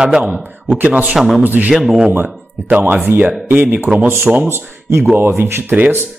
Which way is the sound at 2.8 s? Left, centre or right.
Right.